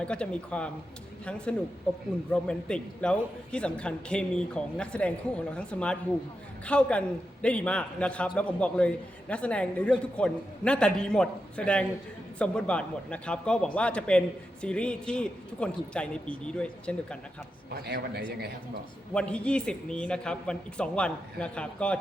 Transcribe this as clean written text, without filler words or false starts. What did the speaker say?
ก็จะมีความทั้งสนุกอบอุ่นโรแมนติก แล้วที่สำคัญเคมีของนักแสดงคู่ของเราทั้งสมาร์ทบูมเข้ากันได้ดีมากนะครับ แล้วผมบอกเลยนักแสดงในเรื่องทุกคนหน้าตาดีหมด แสดงสมบทบาทหมดนะครับ ก็หวังว่าจะเป็นซีรีส์ที่ทุกคนถูกใจในปีนี้ด้วยเช่นเดียวกันนะครับ On air วันไหนยังไงครับบอก วันที่ 20 นี้นะครับ วันอีก 2 วันนะครับก็